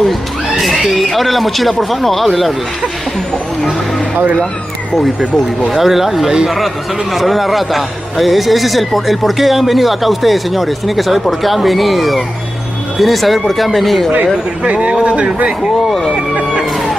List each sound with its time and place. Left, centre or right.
0.6 s speech: centre
5.7 s speech: centre
14.7 s a man's voice: right